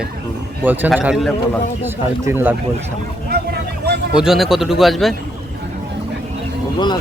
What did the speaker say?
বলছেন? 3.5 লাখ বলা হচ্ছে। 3.5 লাখ বলছেন। ওজনে কতটুকু আসবে? ওজন।